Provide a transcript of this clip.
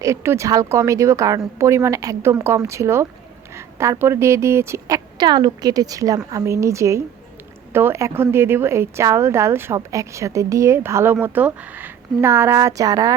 একটু ঝাল কমই দিব, কারণ পরিমাণ একদম কম ছিল। তারপর দিয়ে দিয়েছি একটা আলু কেটেছিলাম আমি নিজেই। তো এখন দিয়ে দিব এই চাল ডাল সব একসাথে দিয়ে ভালো মতো নাড়া চাড়া।